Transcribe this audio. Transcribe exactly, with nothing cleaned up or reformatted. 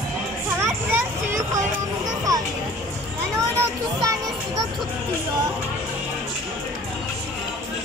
Tabakla suyu koymamızı sağlıyor. Yani orada otuz saniye suda tut diyor.